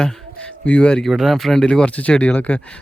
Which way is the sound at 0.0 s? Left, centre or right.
Centre.